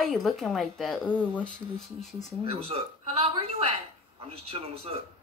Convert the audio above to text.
Why are you looking like that? Ooh, what she single? Hey, what's up? Hello, where you at? I'm just chilling. What's up?